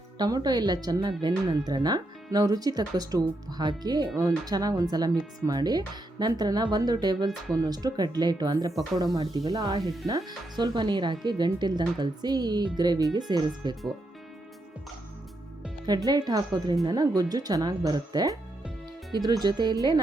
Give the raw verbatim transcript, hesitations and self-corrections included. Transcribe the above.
Tomato ಎಲ್ಲ ಚೆನ್ನಾಗಿ ಬೆಂದ ನಂತರನ ನಾವು ರುಚಿ ತಕ್ಕಷ್ಟು ಉಪ್ಪು ಹಾಕಿ ಒಂದು ಚೆನ್ನಾಗಿ ಒಂದು ಸಲ ಮಿಕ್ಸ್ ಮಾಡಿ ನಂತರ ಒಂದು ಟೇಬಲ್ ಸ್ಪೂನಷ್ಟು ಕಡಲೆ ಹಿಟ್ಟು, ಅಂದರೆ ಪಕೋಡ ಮಾಡ್ತೀವಲ್ಲ ಆ ಹಿಟ್ಟನ್ನ ಸ್ವಲ್ಪ ನೀರು ಹಾಕಿ ಗಂಟಿಲ್ದಂಗೆ ಕಲಸಿ ಈ ಗ್ರೇವಿಗೆ ಸೇರಿಸ್ಬೇಕು. ಕಡಲೆ ಹಿಟ್ಟು ಹಾಕೋದ್ರಿಂದನ ಗೊಜ್ಜು ಚೆನ್ನಾಗಿ ಬರುತ್ತೆ. ಇದ್ರ ಜೊತೆಯಲ್ಲೇ.